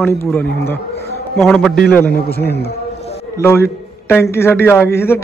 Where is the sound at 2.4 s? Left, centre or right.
Left.